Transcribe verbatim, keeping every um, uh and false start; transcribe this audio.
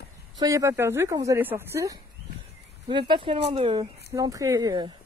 Soyez pas perdus quand vous allez sortir. Vous n'êtes pas très loin de l'entrée.